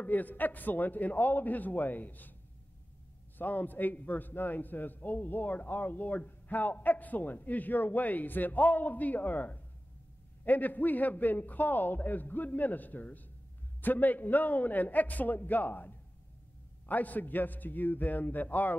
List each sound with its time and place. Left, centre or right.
0.0 s a man's voice: left
3.3 s a man's voice: left